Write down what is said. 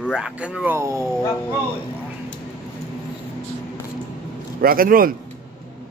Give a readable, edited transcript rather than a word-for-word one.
Rock and roll. Rock roll. Rock and roll.